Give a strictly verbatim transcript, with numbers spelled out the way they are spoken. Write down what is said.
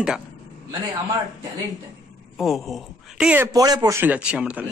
মানে আমার ট্যালেন্টটা। ও হো, ঠিক আছে, পরে প্রশ্নে যাচ্ছি আমরা তাহলে।